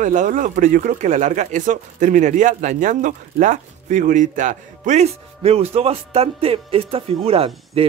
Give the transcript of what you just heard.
De lado a lado, pero yo creo que a la larga eso terminaría dañando la figurita. Pues me gustó bastante esta figura de